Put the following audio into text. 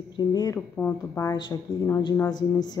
Primeiro ponto baixo aqui, onde nós iniciamos.